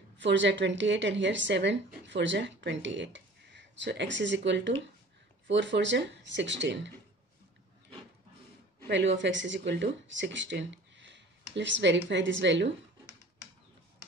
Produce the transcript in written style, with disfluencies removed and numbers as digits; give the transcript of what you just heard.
4 ja 28 and here 7 4 ja 28. So x is equal to 4 4 ja 16. Value of x is equal to 16. Let's verify this value.